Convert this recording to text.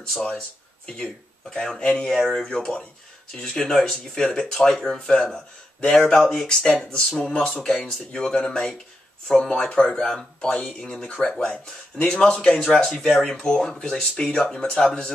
Size for you, okay, on any area of your body. So you're just going to notice that you feel a bit tighter and firmer. They're about the extent of the small muscle gains that you are going to make from my program by eating in the correct way. And these muscle gains are actually very important because they speed up your metabolism.